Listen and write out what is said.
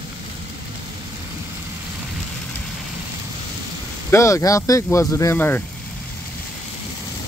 Doug, how thick was it in there?